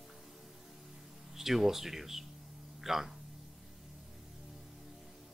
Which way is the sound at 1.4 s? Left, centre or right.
Centre.